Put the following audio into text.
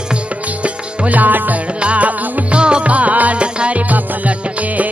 लाडला ऊंचो बाल थारी बाप लटके।